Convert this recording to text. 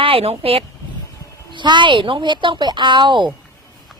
น้องเพชร ใช่ น้องเพชรต้องไปเอา